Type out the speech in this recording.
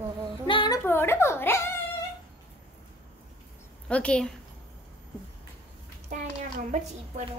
நானும் போட போறேன். ஓகே. தானியா ரொம்ப சீட்.